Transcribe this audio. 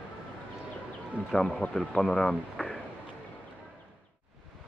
I tam hotel Panoramik.